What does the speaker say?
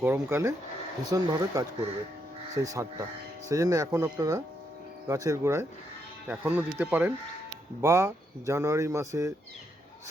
গরমকালে ভীষণভাবে কাজ করবে সেই সারটা। সেই জন্য এখন আপনারা গাছের গোড়ায় এখনও দিতে পারেন, বা জানুয়ারি মাসে।